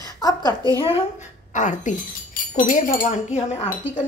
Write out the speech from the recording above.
अब करते हैं हम आरती। कुबेर भगवान की हमें आरती करनी।